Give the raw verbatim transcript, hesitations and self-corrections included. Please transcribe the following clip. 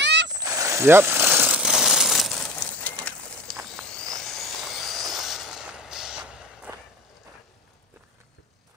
Yep.